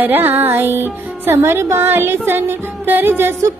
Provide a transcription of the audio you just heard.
कराई। समर बाल सन कर जसु।